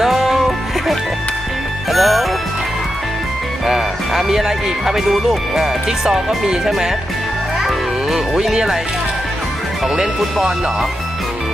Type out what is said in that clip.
ฮัลโหล ฮัลโหล มีอะไรอีกพาไปดูลูกจิ๊กซอว์ก็มีใช่ไหม อุ้ยนี่อะไร ของเล่นฟุตบอลเหรอ